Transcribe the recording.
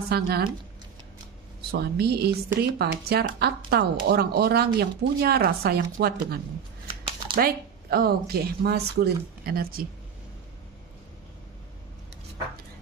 Pasangan, suami, istri, pacar, atau orang-orang yang punya rasa yang kuat denganmu. Baik, oke, masculine energy.